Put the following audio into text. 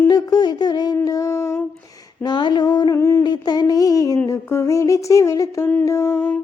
ఎందుకు ఎదురైందో, నాలో నుండి తనే ఎందుకు విడిచి వెళుతుందో.